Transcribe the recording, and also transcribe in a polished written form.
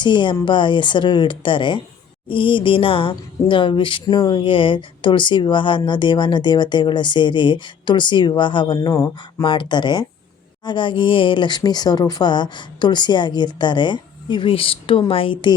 ಎಂಬ ಹೆಸರು ಇಡ್ತಾರೆ. ಈ ದಿನ ವಿಷ್ಣುವಿಗೆ ತುಳಸಿ ವಿವಾಹವನ್ನು ದೇವಾನು ದೇವತೆಗಳು ಸೇರಿ ತುಳಸಿ ವಿವಾಹವನ್ನು ಮಾಡ್ತಾರೆ. ಹಾಗಾಗಿಯೇ ಲಕ್ಷ್ಮೀ ಸ್ವರೂಪ ತುಳಸಿ ಆಗಿರ್ತಾರೆ. ಇವಿಷ್ಟು ಮಾಹಿತಿ.